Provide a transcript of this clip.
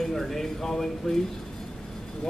Or name calling, please. We